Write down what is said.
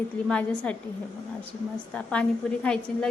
घेतली माझ्यासाठी. हे बघा, अशी मस्त पाणीपुरी खायची.